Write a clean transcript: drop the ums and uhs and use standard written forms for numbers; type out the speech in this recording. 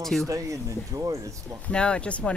To stay and enjoy it. It's long. No, I just want.